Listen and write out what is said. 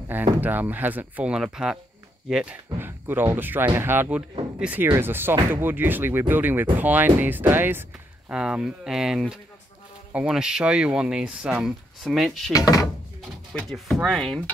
And hasn't fallen apart yet. Good old Australian hardwood. This here is a softer wood. Usually we're building with pine these days. And I want to show you on these cement sheets with your frame.